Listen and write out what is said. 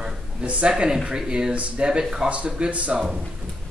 The second entry is debit cost of goods sold.